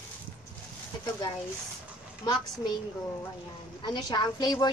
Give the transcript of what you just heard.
Ito guys, Max Mango. Ayan. Ano siya, ang flavor